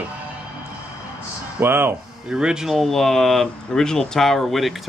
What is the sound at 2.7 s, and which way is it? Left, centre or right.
Speech, centre.